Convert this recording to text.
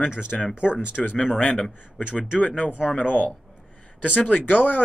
Interest and importance to his memorandum which would do it no harm at all. To simply go out.